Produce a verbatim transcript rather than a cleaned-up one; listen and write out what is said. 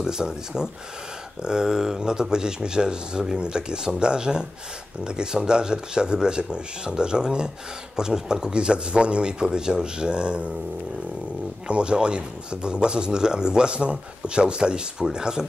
Stanowisko. No to powiedzieliśmy, że zrobimy takie sondaże. Takie sondaże, tylko trzeba wybrać jakąś sondażownię. Po czym pan Kukiz zadzwonił i powiedział, że to może oni własną sondażownię, a my własną, to trzeba ustalić wspólne hasło.